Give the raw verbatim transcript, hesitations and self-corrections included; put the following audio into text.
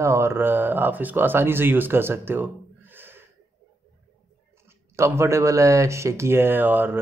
और आप इसको आसानी से यूज़ कर सकते हो। कंफर्टेबल है, शेकी है और।